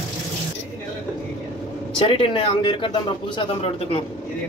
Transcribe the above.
செரி டின்னு அங்கே இருக்கிறது தான் ப்ரோ, புதுசாக தான் ப்ரோ எடுத்துக்கணும்.